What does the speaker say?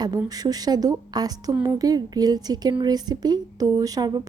এবং সুস্বাদু আস্ত মুরগির grill chicken recipe. তো।